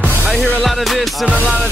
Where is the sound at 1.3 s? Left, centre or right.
Right.